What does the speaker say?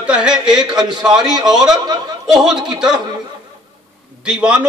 है एक अंसारी औरत ओहद की तरफ दीवानों।